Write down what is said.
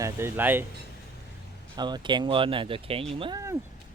น่าจะไล่ เอามาแข็งบ่น่าจะแข็งอยู่มั้ง